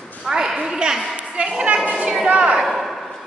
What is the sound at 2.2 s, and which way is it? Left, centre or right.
Speech, right.